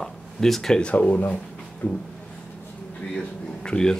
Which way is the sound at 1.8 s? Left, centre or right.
Left.